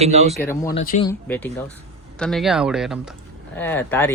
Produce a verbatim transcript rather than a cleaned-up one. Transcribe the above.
કે રમવાના છીએ. Batting house. તને ક્યાં આવડે રમતા? એ તારી.